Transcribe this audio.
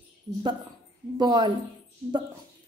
B, ball, B.